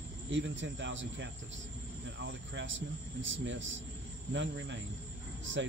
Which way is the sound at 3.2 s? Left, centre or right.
Right.